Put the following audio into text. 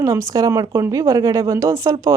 ನಮಸ್ಕಾರ ಮಾಡ್ಕೊಂಡ್ವಿ. ಹೊರಗಡೆ ಬಂದು ಒಂದು ಸ್ವಲ್ಪ.